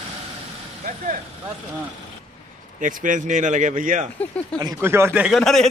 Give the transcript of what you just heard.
हाँ। एक्सपीरियंस नहीं ना लगे भैया, अरे कोई और देगा ना रे।